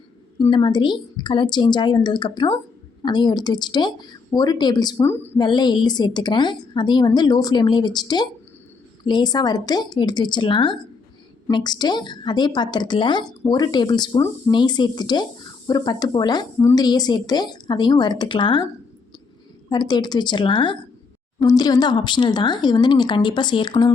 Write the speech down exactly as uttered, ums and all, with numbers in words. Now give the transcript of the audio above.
இந்த மாதிரி colour change ஆகி வந்ததுக்கப்புறம் அதையும் எடுத்து வச்சுட்டு ஒரு டேபிள் ஸ்பூன் வெள்ளை எள்ளு சேர்த்துக்கிறேன். அதையும் வந்து லோ ஃப்ளேம்லேயே வச்சுட்டு லேசாக வறுத்து எடுத்து வச்சிடலாம். நெக்ஸ்ட்டு அதே பாத்திரத்தில் ஒரு டேபிள் ஸ்பூன் நெய் சேர்த்துட்டு ஒரு பத்து போல் முந்திரியை சேர்த்து அதையும் வறுத்துக்கலாம். வறுத்து எடுத்து வச்சிடலாம். முந்திரி வந்து ஆப்ஷனல் தான், இது வந்து நீங்கள் கண்டிப்பாக சேர்க்கணும்.